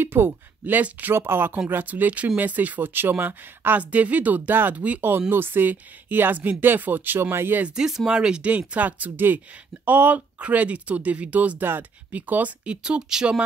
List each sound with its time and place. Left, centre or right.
0.0 s speech: right
0.7 s speech: right
1.1 s speech: right
1.7 s speech: right
5.3 s speech: right
7.6 s speech: centre
8.5 s speech: right
12.6 s speech: centre